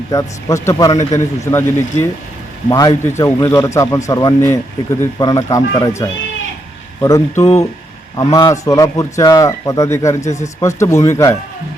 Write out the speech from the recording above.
त्यात स्पष्टपणाने त्यांनी सूचना दिली की महायुतीच्या उमेदवाराचं आपण सर्वांनी एकत्रितपणानं काम करायचं आहे. परंतु आम्हा सोलापूरच्या पदाधिकाऱ्यांची अशी स्पष्ट भूमिका आहे.